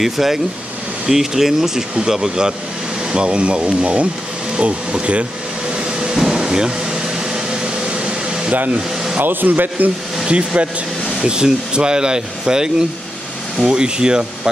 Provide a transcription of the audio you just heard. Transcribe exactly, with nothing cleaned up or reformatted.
Felgen, die ich drehen muss. Ich gucke aber gerade, warum, warum, warum. Oh, okay. Hier. Dann Außenbetten, Tiefbett. Das sind zweierlei Felgen, wo ich hier